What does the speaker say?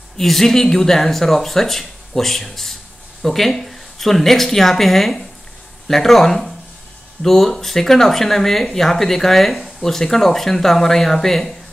Easily give the answer of such questions. Okay, so next यहाँ पे है later on दो सेकंड option हमें यहाँ पे देखा है, वो सेकंड ऑप्शन था हमारा यहाँ पे।